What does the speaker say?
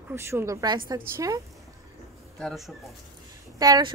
খুব সুন্দর। প্রাইস থাকছে 1350। 1300।